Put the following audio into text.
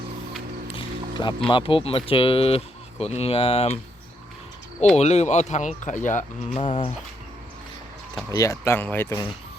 กลับมาพบมาเจอคนงาม โอ้ ลืมเอาถังขยะมา ถังขยะตั้งไว้ตรง